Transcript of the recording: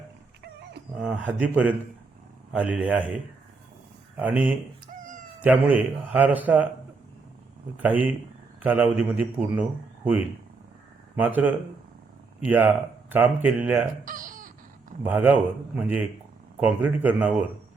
हद्दीपर्यंत आलेले आहे आणि त्यामुळे हा रस्ता काही कालावधीमध्ये पूर्ण होईल. मात्र या काम केलेल्या भागावर म्हणजे कॉन्क्रीटीकरणावर.